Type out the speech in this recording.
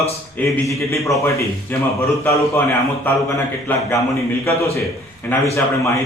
એવી બીજી કેટલી પ્રોપર્ટી, જેમાં ભરૂચ તાલુકો અને આમોદ તાલુકાના કેટલાક ગામોની મિલકતો છે, એના વિશે આપણે માહિતી.